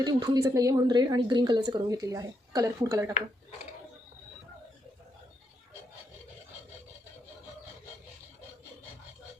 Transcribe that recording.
ते उठून दिसत नाही आहे म्हणून रेड आणि ग्रीन कलरचे करून घेतलेली आहे. फूड कलर टाकून.